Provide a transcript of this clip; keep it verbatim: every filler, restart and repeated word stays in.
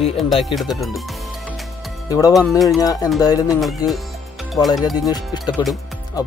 ഉണ്ടാക്കിയെടുത്തിട്ടുണ്ട്. ഇവിടെ വന്നു കഴിഞ്ഞാൽ എന്തായാലും നിങ്ങൾക്ക് വളരെയധികം ഇഷ്ടപ്പെടും.